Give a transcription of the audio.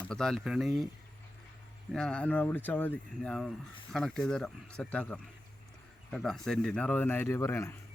അപ്പോൾ താല്പര്യമുണ്ടെങ്കിൽ ഞാൻ എന്നെ വിളിച്ചാൽ മതി, ഞാൻ കണക്ട് ചെയ്ത് തരാം, സെറ്റാക്കാം കേട്ടോ. സെൻറ്റിന് 60,000 രൂപ പറയണേ.